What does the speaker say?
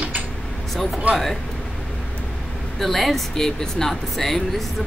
So far. The landscape is not the same. This is a